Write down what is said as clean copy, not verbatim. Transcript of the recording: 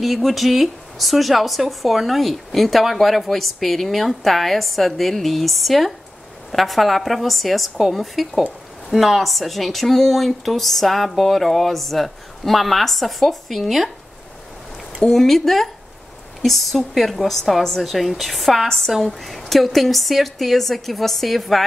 Perigo de sujar o seu forno aí. Então agora eu vou experimentar essa delícia para falar para vocês como ficou. Nossa, gente, muito saborosa. Uma massa fofinha, úmida e super gostosa, gente. Façam, que eu tenho certeza que você vai